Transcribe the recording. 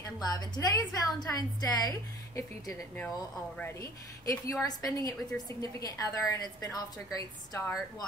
And love. And today is Valentine's Day, if you didn't know already. If you are spending it with your significant other and it's been off to a great start, well,